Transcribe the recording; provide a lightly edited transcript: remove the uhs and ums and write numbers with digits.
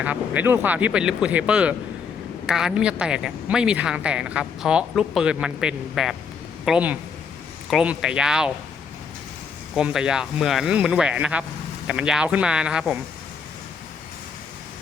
นะครับผมและด้วยความที่เป็นลูกปืน taper การที่มันจะแตกเนี่ยไม่มีทางแตกนะครับ เพราะลูกปืนมันเป็นแบบกลม กลมแต่ยาว กลมแต่ยาวเหมือนแหวนนะครับ แต่มันยาวขึ้นมานะครับผม